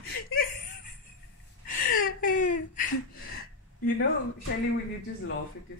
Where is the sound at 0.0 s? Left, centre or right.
Left.